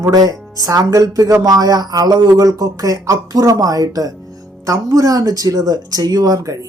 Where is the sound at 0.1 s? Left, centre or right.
Right.